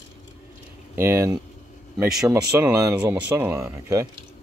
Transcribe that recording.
And make sure my center line is on my center line, okay?